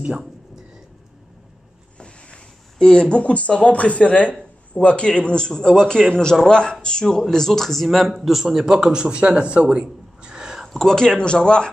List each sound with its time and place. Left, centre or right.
2.0 s a man's voice: left; by 10.7 s centre
10.7 s a man's voice: centre